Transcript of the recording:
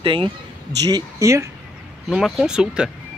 Tem de ir numa consulta.